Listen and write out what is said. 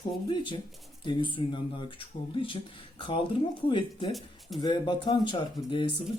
Olduğu için, deniz suyundan daha küçük olduğu için kaldırma kuvveti de V batan çarpı D sıvı.